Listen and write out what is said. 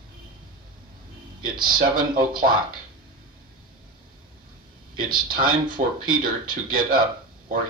It's 7 o'clock. It's time for Peter to get up or